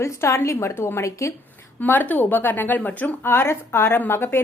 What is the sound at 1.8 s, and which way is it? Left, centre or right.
Speech, left.